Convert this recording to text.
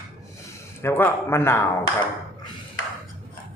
แล้วก็มะนาวครับ